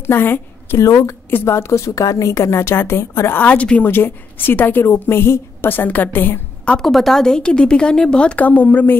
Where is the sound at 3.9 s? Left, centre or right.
Left.